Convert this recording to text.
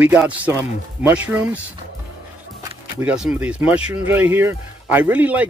We got some mushrooms. We got some of these mushrooms right here. I really like